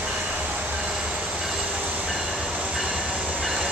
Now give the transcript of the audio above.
(no speech)